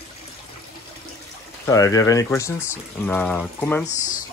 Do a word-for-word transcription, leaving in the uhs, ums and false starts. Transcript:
So if you have any questions and uh, comments,